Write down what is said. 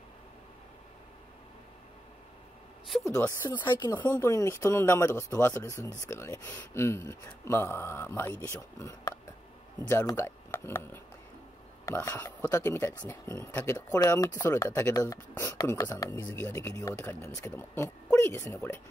すぐとは、最近の本当にね、人の名前とかちょっと忘れするんですけどね。うん。まあ、まあいいでしょう。うん。ザルガイ。うん。まあ、ホタテみたいですね。うん。武田、これは3つ揃えた武田久美子さんの水着ができるよって感じなんですけども。うん。これいいですね、これ。